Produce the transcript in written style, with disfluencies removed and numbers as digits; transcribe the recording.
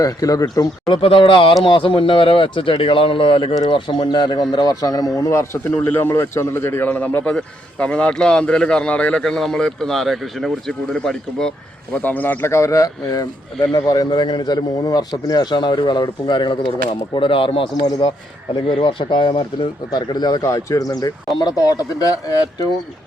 Kilo കിട്ടും. നമ്മളിപ്പോൾ അവിടെ 6 മാസം മുന്നേ വരെ വെച്ച ചെടികളാണുള്ളത്, അല്ലെങ്കിൽ ഒരു വർഷം മുന്നേ, അല്ലെങ്കിൽ 1.5 വർഷം, അങ്ങനെ 3 വർഷത്തിനുള്ളിൽ നമ്മൾ വെച്ച് വന്നിട്ടുള്ള ചെടികളാണ്. നമ്മളിപ്പോൾ തമിഴ്നാട്ടിലും ആന്ധ്രയിലും കർണാടകയിലൊക്കെയാണ് നമ്മൾ നാരകൃഷിനെ കുറിച്ച് കൂടുതൽ പഠിക്കുമ്പോൾ. അപ്പോൾ തമിഴ്നാട്ടിലൊക്കെ അവരുടെ ഇതന്നെ പറയുന്നത് എങ്ങനെയാണെന്ന് വെച്ചാൽ 3 വർഷത്തിന് ശേഷമാണ് അവർ വിളവെടുപ്പും കാര്യങ്ങളൊക്കെ തുടങ്ങുന്നത്. നമുക്കിവിടെ ഒരു 6 മാസം മുതൽ അല്ലെങ്കിൽ ഒരു വർഷക്കായ മരത്തിൽ തരക്കേടില്ലാതെ കായ്ച്ചു വരുന്നുണ്ട്. നമ്മുടെ തോട്ടത്തിന്റെ ഏറ്റവും